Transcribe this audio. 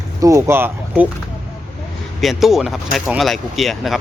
ตู้ก็ผุ เปลี่ยนตู้นะครับ ใช้ของอะไรกูเกียร์นะครับ